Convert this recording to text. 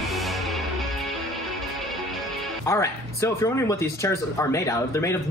Alright, so if you're wondering what these chairs are made out of, they're made of